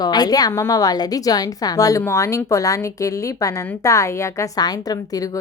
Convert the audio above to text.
అయితే అమ్మమ్మ వాళ్ళది జాయింట్ ఫ్యామిలీ. వాళ్ళు మార్నింగ్ పొలానికి వెళ్ళి పనంతా అయ్యాక సాయంత్రం తిరిగి.